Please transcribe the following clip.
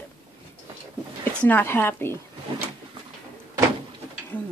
It's not happy.